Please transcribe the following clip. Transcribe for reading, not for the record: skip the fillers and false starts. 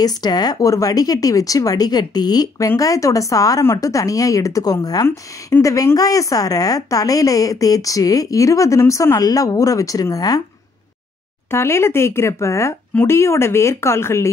பேஸ்ட்டை ஒரு வடிகட்டி வச்சு வடிகட்டி வெங்காயத்தோட சாறை மட்டும் தனியாக எடுத்துக்கோங்க. இந்த வெங்காய சாறை தலையில் தேய்ச்சி 20 நிமிஷம் நல்லா ஊற வச்சுருங்க. தலையில் தேய்க்கிறப்ப முடியோட வேர்க்கால்கள்லையும்